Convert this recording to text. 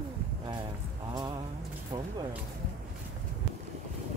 네, 아, 좋은 거예요.